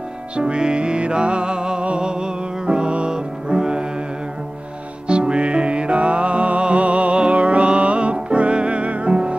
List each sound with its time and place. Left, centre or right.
0.4 s music: right
5.0 s music: right